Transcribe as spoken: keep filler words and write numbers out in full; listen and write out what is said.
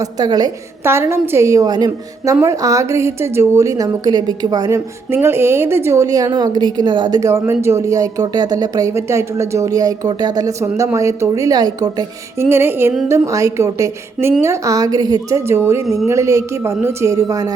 അവസ്ഥകളെ തരണം ചെയ്യുവാനും നമ്മൾ ആഗ്രഹിച്ച ജോലി നമുക്ക് ലഭിക്കുവാനും, നിങ്ങൾ ഏത് ജോലിയാണോ ആഗ്രഹിക്കുന്നത്, അത് ഗവൺമെൻറ് ജോലി ആയിക്കോട്ടെ, അതല്ല പ്രൈവറ്റ് ആയിട്ടുള്ള ജോലി ആയിക്കോട്ടെ, അതല്ല സ്വന്തമായ തൊഴിലായിക്കോട്ടെ, ഇങ്ങനെ എന്തും ആയിക്കോട്ടെ, നിങ്ങൾ ആഗ്രഹിച്ച ജോലി നിങ്ങളിലേക്ക് വന്നു ചേരുവാനായി.